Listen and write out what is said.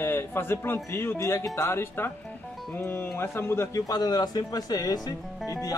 Fazer plantio de hectares, tá? Com essa muda aqui, o padrão dela sempre vai ser esse, e de